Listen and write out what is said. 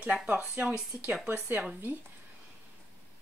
La portion ici qui n'a pas servi.